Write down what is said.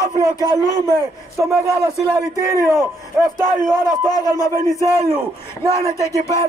Αύριο καλούμε στο μεγάλο συλλαλητήριο, 7 η ώρα στο άγαλμα Βενιζέλου. Να είναι και εκεί πέρα.